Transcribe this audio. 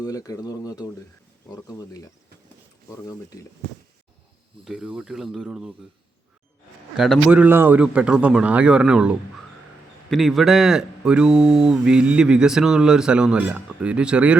ഇതുപോലെ കിടന്നുറങ്ങാത്തതുകൊണ്ട് ഉറക്കം വന്നില്ല, ഉറങ്ങാൻ പറ്റിയില്ല. തെരുവ് പട്ടികൾ എന്തോരമാണ് നോക്ക്. കടമ്പൂരുള്ള ഒരു പെട്രോൾ പമ്പാണ്, ആകെ ഒരെണ്ണേ ഉള്ളൂ. പിന്നെ ഇവിടെ ഒരു വലിയ വികസനമുള്ള ഒരു സ്ഥലമൊന്നുമല്ല, ഒരു ചെറിയൊരു.